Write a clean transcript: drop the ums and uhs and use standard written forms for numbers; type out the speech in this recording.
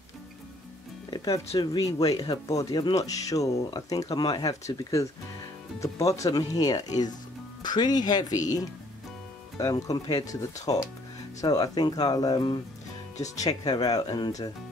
Maybe I have to reweight her body. I'm not sure. I think I might have to, because the bottom here is pretty heavy compared to the top. So I think I'll just check her out and